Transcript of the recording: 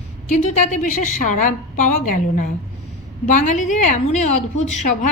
কিন্তু তাতে বিশেষ সাড়া পাওয়া গেল না। বাঙালিদের এমনই অদ্ভুত স্বভাব।